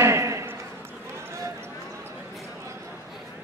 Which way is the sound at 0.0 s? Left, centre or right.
Right.